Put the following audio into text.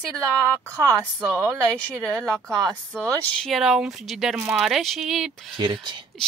La casă, la ieșire la casă și era un frigider mare și rece.